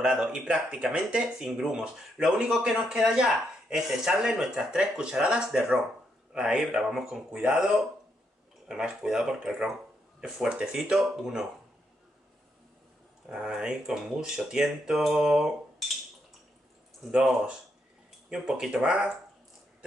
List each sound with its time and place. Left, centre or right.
0.0 s speech: centre
8.6 s speech: centre
10.8 s speech: centre
13.3 s speech: centre
17.1 s speech: centre